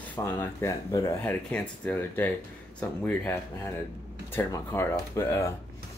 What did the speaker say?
Fine like that. But I had to cancel the other day. Something weird happened. I had to tear my card off. But